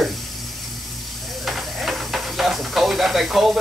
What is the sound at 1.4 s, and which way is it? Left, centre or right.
Hiss, centre.